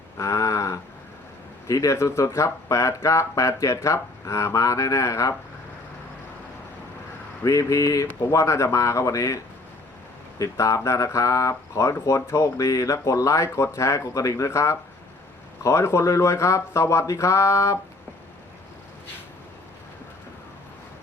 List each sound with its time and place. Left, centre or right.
0.2 s a sound: left
1.6 s speech: left
7.4 s speech: left